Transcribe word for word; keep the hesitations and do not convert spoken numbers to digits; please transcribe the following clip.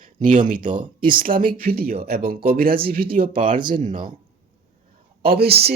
নিয়মিত Islamic video এবং কবিরাজি ভিডিও পাওয়ার জন্য অবশ্যই।